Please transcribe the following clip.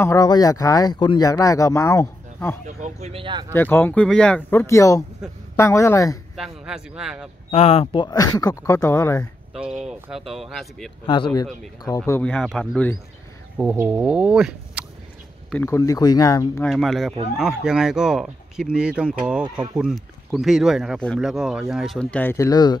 เราก็อยากขายคนอยากได้ก็มาเอา เจ้าของคุยไม่ยากครับ เจ้าของคุยไม่ยากรถเกี่ยวตั้งไว้เท่าไหร่ ตั้ง55ครับ เขาต่อเท่าไหร่ โตเข้าโต51 51ขอเพิ่มอีก5,000ดูดิโอ้โหเป็นคนที่คุยง่ายง่ายมากเลยครับผมเอายังไงก็คลิปนี้ต้องขอขอบคุณคุณพี่ด้วยนะครับผมแล้วก็ยังไงสนใจเทรลเลอร์